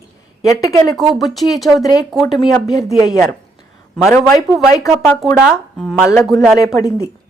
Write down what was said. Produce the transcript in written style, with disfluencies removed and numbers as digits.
ఎట్టకేలకు బుచ్చయ్య చౌదరి కూటమి అభ్యర్థి అయ్యారు. మరోవైపు వైకాపా కూడా మల్లగుల్లాలే పడింది.